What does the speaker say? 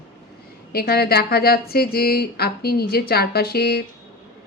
এখানে দেখা যাচ্ছে যে আপনি নিজের চারপাশে।